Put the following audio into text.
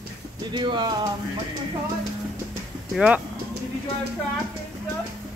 You do, what do you call it? Yeah. Did you drive tractor and stuff?